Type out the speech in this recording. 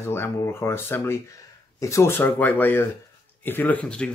And will require assembly. It's also a great way of, if you're looking to do